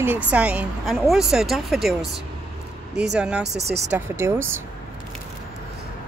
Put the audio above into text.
Really exciting. And also daffodils. These are narcissus daffodils.